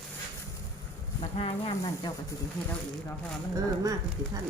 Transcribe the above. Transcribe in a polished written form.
บัดห้ายามนั้นเจ้าก็สิได้เฮ็ดเอาอีกเนาะเพราะว่ามัน เออมากก็สิท่าน